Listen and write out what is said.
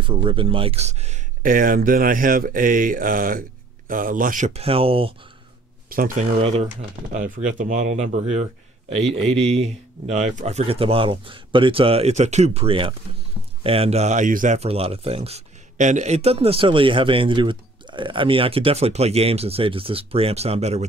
For ribbon mics. And then I have a LaChapelle something or other. I forget the model number here. 880. No, I forget the model. But it's a tube preamp, and I use that for a lot of things. And it doesn't necessarily have anything to do with, I mean, I could definitely play games and say, does this preamp sound better with